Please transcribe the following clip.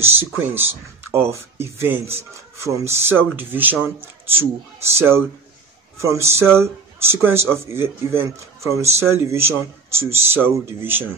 Sequence of events from cell division to cell, from cell sequence of event from cell division to cell division.